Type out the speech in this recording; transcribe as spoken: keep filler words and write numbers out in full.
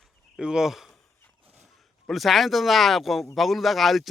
ఇగో ఇప్పుడు సాయంత్రం దా- పగులు దాకా ఆరిచ్చి.